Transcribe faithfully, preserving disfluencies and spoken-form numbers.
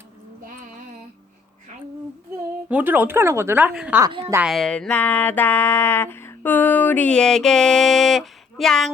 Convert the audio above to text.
네. 간지. 뭐더라? 어떻게 하는 거더라? 아, 날마다 우리에게 양.